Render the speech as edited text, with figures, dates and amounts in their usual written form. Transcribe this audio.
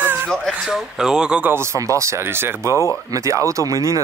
Dat is wel echt zo. Dat hoor ik ook altijd van Bas, ja. Die zegt, bro, met die auto moet je niet naar